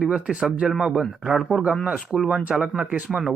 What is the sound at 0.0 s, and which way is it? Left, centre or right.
Speech, centre.